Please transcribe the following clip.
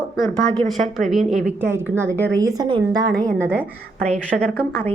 നിർഭാഗ്യവശാൽ പ്രവീൺ എവിക്റ്റ് ആയിരിക്കുന്നു. അതിന്റെ റീസൺ എന്താണ് എന്നത് പ്രേക്ഷകർക്കും അറിയില്ല.